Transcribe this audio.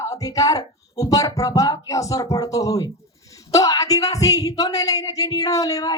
અધિકાર ઉપર પ્રભાવ કે અસર પડતો હોય તો આદિવાસી હિતોને લઈને જે નિર્ણયો લેવાય.